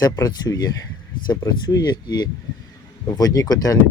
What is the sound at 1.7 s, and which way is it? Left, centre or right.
Speech, left.